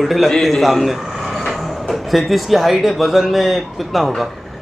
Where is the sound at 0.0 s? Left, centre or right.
Centre.